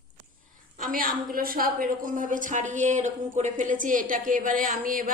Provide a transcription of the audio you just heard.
আমি আমগুলো সব এরকমভাবে ছাড়িয়ে এরকম করে ফেলেছি। এটাকে এবারে আমি।